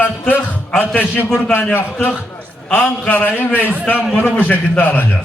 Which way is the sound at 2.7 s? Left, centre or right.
Centre.